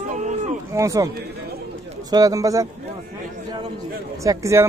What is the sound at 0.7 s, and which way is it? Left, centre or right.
Speech, centre.